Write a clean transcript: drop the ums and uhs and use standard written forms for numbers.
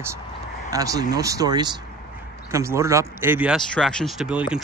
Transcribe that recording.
Absolutely no stories. Comes loaded up, ABS, traction, stability control.